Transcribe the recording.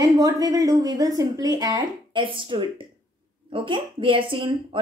Then what we will do, we will simply add S to it. Okay, we have seen.